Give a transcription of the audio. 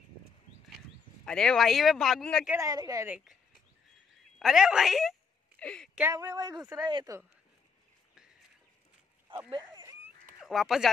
अरे भाई, मैं भागूंगा क्या डायरेक्ट डायरेक्ट? अरे भाई, कैमरे में घुस रहा है तो. अबे, वापस जा.